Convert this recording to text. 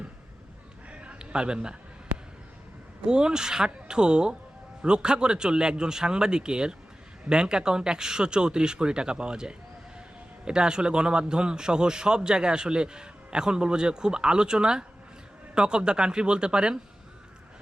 পারবেন না। কোন স্বার্থ রক্ষা করে চললে একজন সাংবাদিকের ব্যাংক অ্যাকাউন্ট 134 কোটি টাকা পাওয়া যায়? এটা আসলে গণমাধ্যম সহ সব জায়গায় আসলে এখন বলবো যে খুব আলোচনা, talk of the country বলতে পারেন।